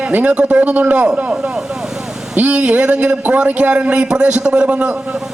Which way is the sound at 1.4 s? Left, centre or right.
Centre.